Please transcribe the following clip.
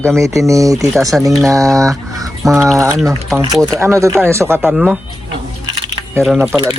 Gamitin ni Tita Saning na mga ano, pangputo. Ano to tayo, sukatan mo? Meron na pala.